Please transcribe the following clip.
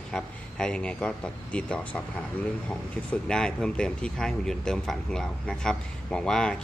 ครับถ้ายังไงก็ติดต่อสอบถามเรื่องของชุดฝึกได้เพิ่มเติมที่ค่ายหุ่นยนต์เติมฝันของเรานะครับหวังว่า